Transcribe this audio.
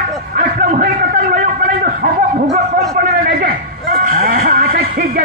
ᱟᱨ ᱠᱟᱹᱢᱦᱟᱹᱭ ᱠᱟᱛᱮᱢ ᱞᱟᱹᱭᱚᱜ ᱠᱟᱱᱟ ᱤᱧ ᱫᱚ ᱥᱚᱜᱚᱜ ᱵᱷᱩᱜᱟᱹᱜ ᱠᱳᱢᱯᱟᱱᱤ ᱨᱮᱱ ᱮᱡᱮᱱᱴ᱾ ᱦᱮᱸ, ᱟᱪᱪᱷᱟ, ᱴᱷᱤᱠ ᱜᱮᱭᱟ᱾